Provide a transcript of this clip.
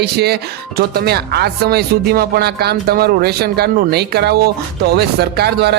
છે. જો તમે આ સમય સુધીમાં પણ આ કામ તમારું રેશન કાર્ડનું નહીં કરાવો તો હવે સરકાર દ્વારા